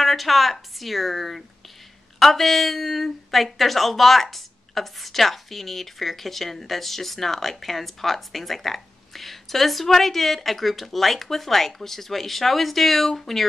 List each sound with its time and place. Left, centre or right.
0.0 s a woman's voice: centre